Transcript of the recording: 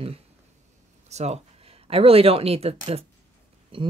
So I really don't need the